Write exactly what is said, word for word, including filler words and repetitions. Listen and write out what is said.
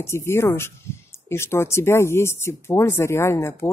Мотивируешь, и что от тебя есть польза, реальная польза.